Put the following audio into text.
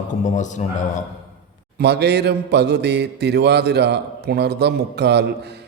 കുംഭമാസത്തിനുണ്ടാവാം. മകയിരം പകുതി, തിരുവാതിര, പുണർതം മുക്കാൽ,